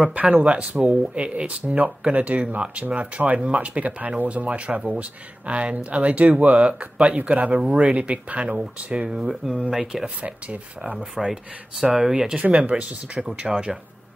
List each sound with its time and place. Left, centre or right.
0.0 s speech: right
9.1 s speech: centre
10.0 s speech: right
11.2 s speech: centre
12.4 s speech: right